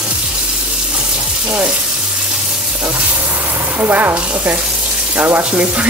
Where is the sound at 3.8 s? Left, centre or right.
Right.